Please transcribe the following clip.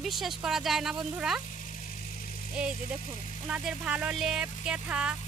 বিশ্বাস করা যায় না বন্ধুরা। এই যে দেখুন ওনাদের ভালো লেপ কেথা।